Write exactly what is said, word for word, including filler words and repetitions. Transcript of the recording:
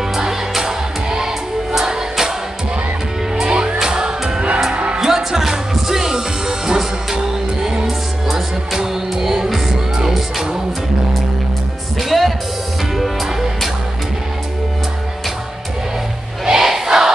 Your turn, sing. Once a thorn is, once a thorn is, it's over. Sing it.